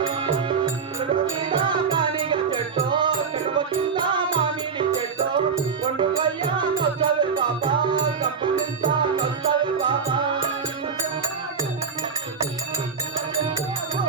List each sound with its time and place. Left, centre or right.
1.5 s music: centre